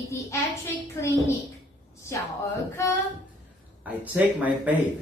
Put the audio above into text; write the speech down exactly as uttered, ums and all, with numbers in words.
Pediatric clinic 小儿科。 I take my babe.